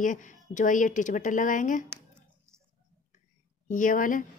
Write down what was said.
ये जो है ये टिच बटन लगाएंगे, ये वाले।